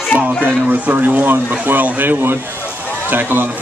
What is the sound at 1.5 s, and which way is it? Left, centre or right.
Speech, right.